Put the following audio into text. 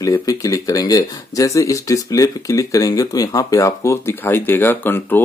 पे क्लिक करेंगे। जैसे इस डिस्प्ले पे क्लिक करेंगे तो यहाँ पे आपको दिखाई देगा कंट्रोल।